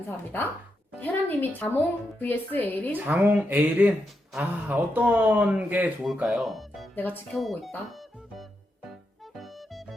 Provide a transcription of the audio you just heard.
감사합니다. 헤라님이 자몽 vs 에이린. 자몽 에이린. 아, 어떤 게 좋을까요? 내가 지켜보고 있다.